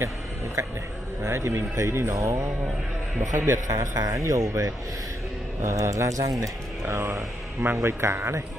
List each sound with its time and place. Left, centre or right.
0.6 s speech: right
1.2 s a man's voice: right